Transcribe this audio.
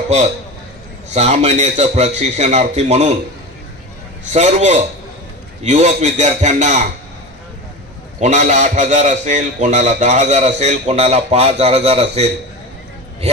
मार्फत 6 महिन्याचं प्रशिक्षणार्थी म्हणून सर्व युवक विद्यार्थ्यांना कोणाला 8,000 असेल, कोणाला 10,000 असेल, कोणाला 5,000 असेल.